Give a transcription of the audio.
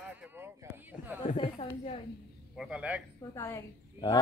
Ah, que bom, cara. Vocês são de onde? Porto Alegre. Porto Alegre.